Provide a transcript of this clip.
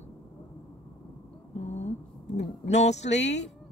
No. No sleeve?